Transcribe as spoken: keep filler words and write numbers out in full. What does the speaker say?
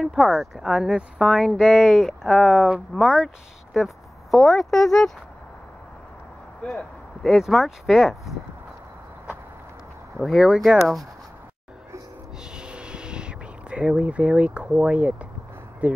Park on this fine day of March the fourth, is it? fifth. It's March fifth. Well, here we go. Shh, be very, very quiet.